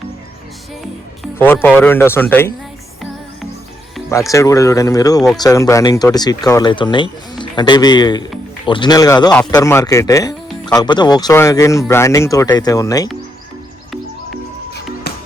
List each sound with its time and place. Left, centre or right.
1.2 s speech: centre
3.9 s music: centre
4.3 s speech: centre
15.1 s music: left